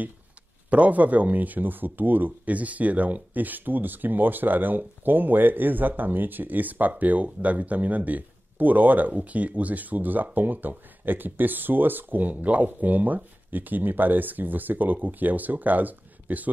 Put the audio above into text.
Provavelmente no futuro existirão estudos que mostrarão como é exatamente esse papel da vitamina D. Por ora, o que os estudos apontam é que pessoas com glaucoma, e que me parece que você colocou que é o seu caso, pessoas